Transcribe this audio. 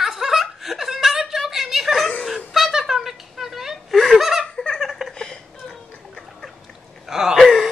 This is not a joke, Amy. Pass the phone to Kevin. Oh.